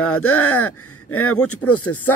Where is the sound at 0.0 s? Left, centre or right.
Left.